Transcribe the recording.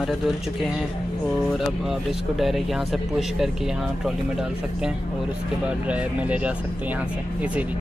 हमारे धुल चुके हैं और अब आप इसको डायरेक्ट यहाँ से पुश करके यहाँ ट्रॉली में डाल सकते हैं और उसके बाद ड्रायर में ले जा सकते हैं यहाँ से इजीली।